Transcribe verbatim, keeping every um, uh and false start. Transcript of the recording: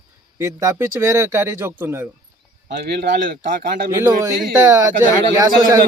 ఇది తప్పించి వేరే కర్రీ జోకుతున్నారు. వీళ్ళు రాలేదు. కాంటాక్ట్ వీళ్ళు ఇంత గ్యాస్.